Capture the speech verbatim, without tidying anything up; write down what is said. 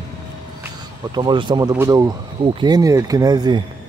Pa to može samo da bude u, u Kini, jer Kinezi.